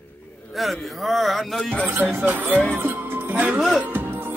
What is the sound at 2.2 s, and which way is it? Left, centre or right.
Speech, right.